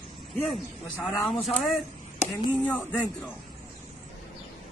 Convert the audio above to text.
Bien, pues ahora vamos a ver el niño dentro.